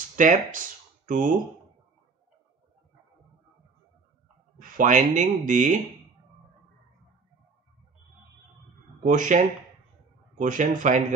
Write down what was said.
Steps to finding the quotient. Quotient find.